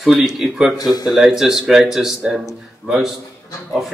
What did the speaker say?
Fully equipped with the latest, greatest and most.